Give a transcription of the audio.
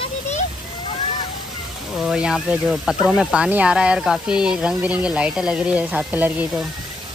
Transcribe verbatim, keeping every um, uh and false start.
और यहाँ पे जो पत्थरों में पानी आ रहा है और काफ़ी रंग बिरंगी लाइटें लग रही है सात कलर की। तो।